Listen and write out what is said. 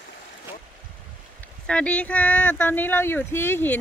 สวัสดีค่ะ ตอนนี้เราอยู่ที่หิน